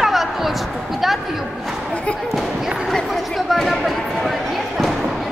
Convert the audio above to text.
Точку, куда ты ее будешь бросать? Если ты хочешь, чтобы она полетела вверх, значит.